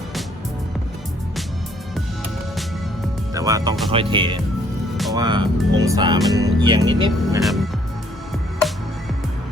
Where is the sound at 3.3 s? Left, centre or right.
Centre.